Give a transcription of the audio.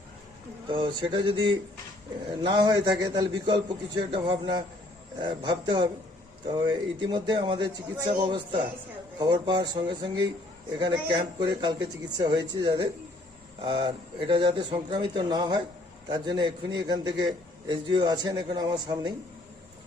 তো সেটা যদি না হয়ে থাকে তাহলে বিকল্প কিছু একটা ভাবনা ভাবতে হবে। তো ইতিমধ্যে আমাদের চিকিৎসা ব্যবস্থা খবর পাওয়ার সঙ্গে সঙ্গেই এখানে ক্যাম্প করে কালকে চিকিৎসা হয়েছে যাদের, আর এটা যাতে সংক্রামিত না হয় তার জন্য এক্ষুনি এখান থেকে এসডিও আছেন এখন আমার সামনেই।